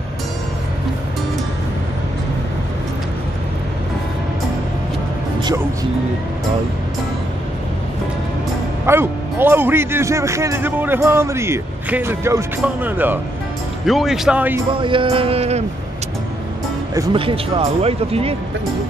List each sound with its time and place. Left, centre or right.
8.8 s a man's voice: centre
14.8 s speech: right
16.9 s speech: right